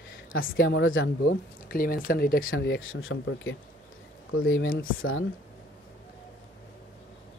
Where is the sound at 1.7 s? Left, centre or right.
Left.